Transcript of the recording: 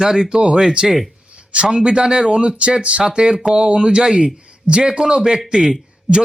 নির্ধারিত হয়েছে। সংবিধানের অনুচ্ছেদ 7-এর ক অনুযায়ী যে কোনো ব্যক্তি।